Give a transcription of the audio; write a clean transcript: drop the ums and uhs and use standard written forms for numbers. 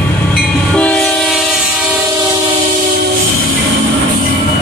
(no speech)